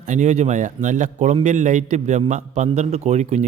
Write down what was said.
അനുയോജ്യമായ നല്ല Colombian light ബ്രഹ്മ 12 കോഴിക്കുഞ്ഞുങ്ങൾ.